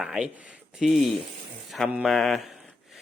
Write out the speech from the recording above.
ายที่ทำมา